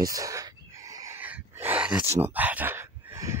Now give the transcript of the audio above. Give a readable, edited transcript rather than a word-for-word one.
That's not bad.